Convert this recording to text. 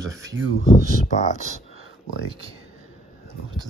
There's a few spots, like, I don't know if it's